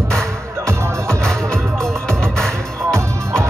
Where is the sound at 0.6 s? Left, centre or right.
Right.